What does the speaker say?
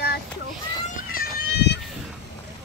Yacho.